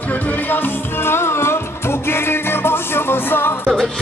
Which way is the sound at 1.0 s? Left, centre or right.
Left.